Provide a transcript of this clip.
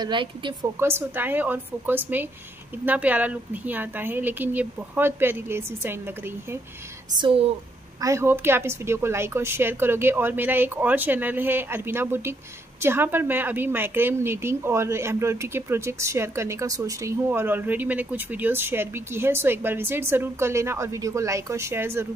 रहा है क्योंकि फोकस होता है और फोकस में इतना प्यारा लुक नहीं आता है, लेकिन ये बहुत प्यारी लेस डिज़ाइन लग रही है। सो I hope कि आप इस वीडियो को लाइक और शेयर करोगे। और मेरा एक और चैनल है अरबीना बुटीक, जहां पर मैं अभी माइक्रेम निटिंग और एम्ब्रॉयडरी के प्रोजेक्ट्स शेयर करने का सोच रही हूं और ऑलरेडी मैंने कुछ वीडियोस शेयर भी की है। सो एक बार विजिट ज़रूर कर लेना और वीडियो को लाइक और शेयर ज़रूर।